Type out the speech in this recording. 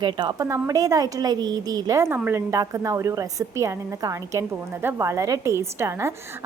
കേട്ടോ. അപ്പോൾ നമ്മുടേതായിട്ടുള്ള രീതിയിൽ നമ്മൾ ഉണ്ടാക്കുന്ന ഒരു റെസിപ്പിയാണ് ഇന്ന് കാണിക്കാൻ പോകുന്നത്. വളരെ ടേസ്റ്റാണ്.